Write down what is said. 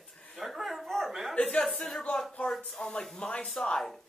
Decorate it apart, man. It's got cinder block parts on like my side.